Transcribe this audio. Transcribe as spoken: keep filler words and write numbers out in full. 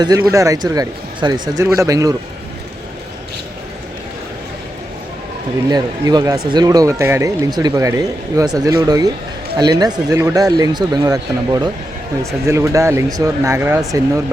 ಸಜ್ಜಲಗುಡ್ಡ ರಾಯಚೂರು ಗಾಡಿ, ಸಾರಿ, ಸಜ್ಜಲಗುಡ್ಡ ಬೆಂಗಳೂರು. ಅದು ಇಲ್ಲೇ ಇರೋದು. ಇವಾಗ ಸಜ್ಜಲಗುಡ್ಡ ಹೋಗುತ್ತೆ ಗಾಡಿ, ಲಿಂಗಸೂರು ಡಿಪೋ ಗಾಡಿ. ಇವಾಗ ಸಜ್ಜಲಗುಡ್ಡ ಹೋಗಿ ಅಲ್ಲಿಂದ ಸಜ್ಜಲಗುಡ್ಡ, ಲಿಂಗಸೂರು, ಬೆಂಗಳೂರು ಆಗ್ತಾನೆ ಬೋರ್ಡು. ನೋಡಿ, ಸಜ್ಜಲಗುಡ್ಡ, ಲಿಂಗಸೂರು, ನಾಗರಾಳ್, ಸಿನ್ನೂರು.